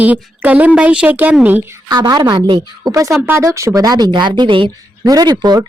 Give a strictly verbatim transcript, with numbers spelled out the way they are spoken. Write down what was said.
कलीमभाई शेख यांनी आभार मानले. उपसंपादक शुभदा भिंगार दिवे, ब्युरो रिपोर्ट.